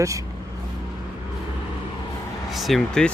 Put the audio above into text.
7 тисяч.